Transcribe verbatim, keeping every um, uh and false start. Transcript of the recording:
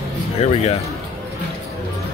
Here we go.